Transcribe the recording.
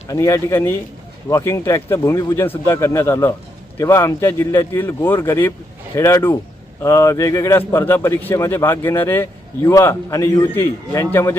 आणि या ठिकाणी वॉकिंग ट्रॅकचं भूमिपूजनसुद्धा करण्यात आलं. तेव्हा आमच्या जिल्ह्यातील गोरगरीब खेळाडू, वेगवेगळ्या स्पर्धा परीक्षेमध्ये भाग घेणारे युवा आणि युवती यांच्यामध्ये.